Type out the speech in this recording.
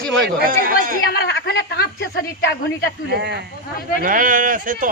ওইটাই বলছি, আমার এখনো কাঁপছে শরীরটা ঘুনিটা তুলে। না না না, সে তো।